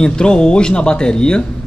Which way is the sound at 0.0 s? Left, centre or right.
Left.